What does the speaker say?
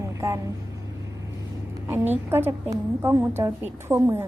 อนกัน อันนี้ก็จะเป็นกล้องวงจรปิดทั่วเมือง